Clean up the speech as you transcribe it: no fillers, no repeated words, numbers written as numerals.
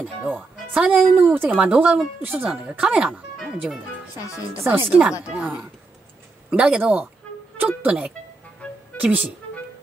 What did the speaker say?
んだけど、最大の目的は、まあ動画も一つなんだけど、カメラなんだよね、自分で。写真とかね。そう、好きなんだよね。うん。だけど、ちょっとね、厳しい。